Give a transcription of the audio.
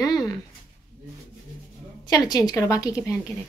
हाँ चलो चेंज करो, बाकी के पहन के देखो।